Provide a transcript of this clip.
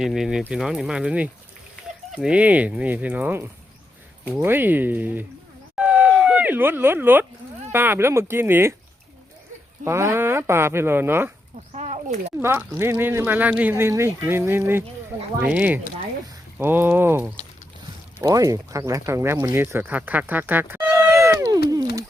นี่นี่พี่น้องนี่มาแล้วนี่ นี่นี่พี่น้อง โอ้ย หลุดหลุดหลุด ปลาไปแล้วเมื่อกี้นี่ ปลาไปเลยเนาะ ข้าวนี่แหละ เนาะนี่นี่นี่มาแล้วนี่นี่นี่นี่นี่นี่ นี่ โอ้ โอ้ยคักแล้วคักแล้วมันนี้เสือคักคักคักคัก